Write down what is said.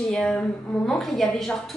Mon oncle, il y avait genre tout.